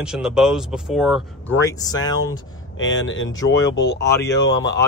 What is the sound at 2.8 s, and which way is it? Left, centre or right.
Speech, left.